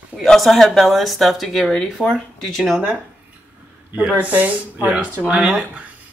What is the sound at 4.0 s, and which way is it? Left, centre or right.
A man's voice, right.